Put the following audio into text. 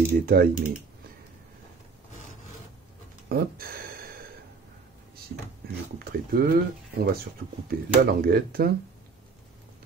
Détails, mais hop, ici je coupe très peu. On va surtout couper la languette.